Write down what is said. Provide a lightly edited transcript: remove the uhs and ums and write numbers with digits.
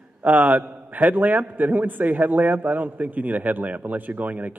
Headlamp? Did anyone say headlamp? I don't think you need a headlamp unless you're going in a